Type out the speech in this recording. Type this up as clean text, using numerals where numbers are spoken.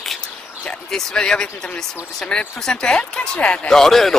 Ja, jag vet inte om det är svårt att säga, men procentuellt kanske det är det. Ja, det är det nog.